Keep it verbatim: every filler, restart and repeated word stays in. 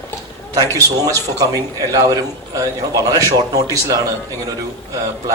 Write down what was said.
Thank you so much for coming. എല്ലാവരും. ആ, ഞങ്ങൾ വളരെ ഷോർട്ട് നോട്ടീസിലാണ് ഇങ്ങനൊരു പ്ലാൻ.